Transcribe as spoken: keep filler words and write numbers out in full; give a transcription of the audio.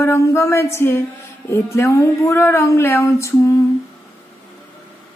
રંગ ગમે છે, એટલે હું ભૂરો રંગ લઉં છું.